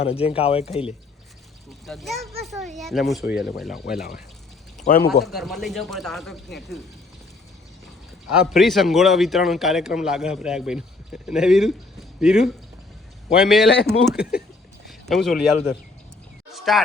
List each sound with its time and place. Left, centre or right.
0.0 s speech: centre
1.9 s a man's voice: centre
4.9 s speech: left
5.2 s a man's voice: centre
8.3 s a man's voice: centre
16.5 s a sound: centre